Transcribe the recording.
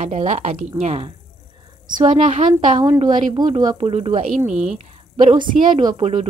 Adalah adiknya. Suanahan tahun 2022 ini berusia 22